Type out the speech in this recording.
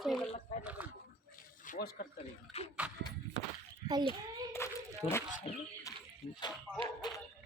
હાલે.